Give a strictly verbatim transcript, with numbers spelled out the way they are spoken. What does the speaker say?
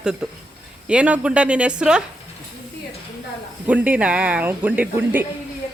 ಏನೋ ಗುಂಡ, ನಿನ್ನ ಹೆಸರು? ಗುಂಡಿನಾ? ಗುಂಡಿ ಗುಂಡಿ.